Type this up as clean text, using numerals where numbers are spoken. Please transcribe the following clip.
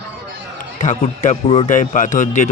ঠাকুরটা পুরোটাই পাথর দিয়ে।